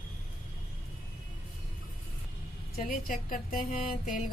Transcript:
चलिए चेक करते हैं तेल।